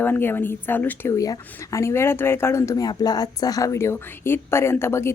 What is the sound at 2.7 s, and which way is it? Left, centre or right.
Speech, left.